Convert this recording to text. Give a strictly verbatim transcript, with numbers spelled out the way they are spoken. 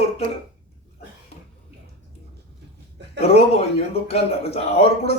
ஒருத்தர் ரோபோ இங்கே வந்து உட்கார்ந்தார். அவர் கூட.